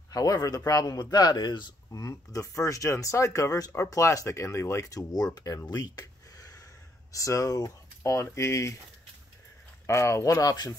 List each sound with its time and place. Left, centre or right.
0.1 s speech: left
1.9 s speech: left
5.7 s a sound: left
7.1 s speech: left
9.8 s speech: left